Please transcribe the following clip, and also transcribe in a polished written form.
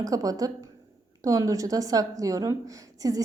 Kapatıp dondurucuda saklıyorum. Siz